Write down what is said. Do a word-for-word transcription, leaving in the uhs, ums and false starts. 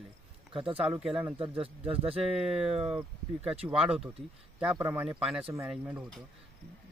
खतं चालू केल्यानंतर जस जसजसे पिकाची वाढ होत होती त्याप्रमाणे पाण्याचं मॅनेजमेंट होतं.